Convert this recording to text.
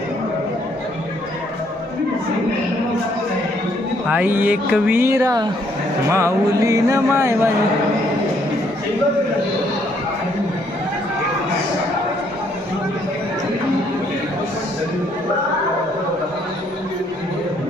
आई एकवीरा माऊली न माय बाई.